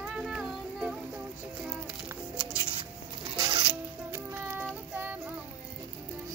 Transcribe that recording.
Now don't you cry for me. I come from Alabama.